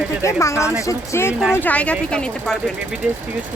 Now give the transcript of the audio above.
থেকে বাংলাদেশের যে কোনো জায়গা থেকে নিতে পারবেন। বেবি ড্রেস থেকে।